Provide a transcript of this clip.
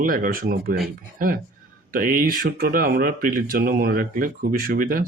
1190 আসবে। হ্যাঁ, তো এই সূত্রটা আমরা প্রিলির জন্য মনে রাখলে খুবই সুবিধা।